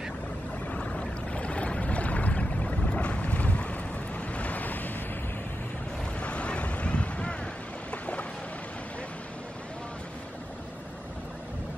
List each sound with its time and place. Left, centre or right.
0.7 s boat: left
6.1 s boat: left